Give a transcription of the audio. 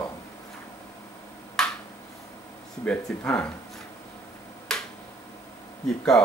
11 15 29